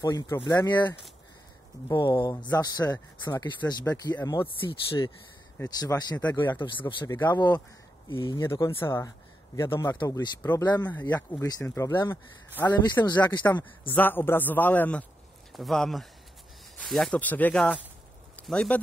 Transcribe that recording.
Swoim problemie, bo zawsze są jakieś flashbacki emocji, czy właśnie tego, jak to wszystko przebiegało i nie do końca wiadomo, jak to ugryźć problem, jak ugryźć ten problem, ale myślę, że jakoś tam zaobrazowałem wam, jak to przebiega. No i będę